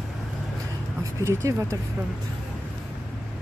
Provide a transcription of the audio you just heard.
А впереди Waterfront.